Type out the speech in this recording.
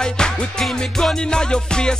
We clean me gun inna your face.